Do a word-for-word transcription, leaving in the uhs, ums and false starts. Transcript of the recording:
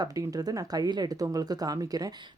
அப்படின்றது நான் கையில் எடுத்து உங்களுக்கு காமிக்கிறேன்.